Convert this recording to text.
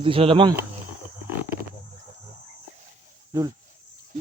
Di sila lamang. Dul.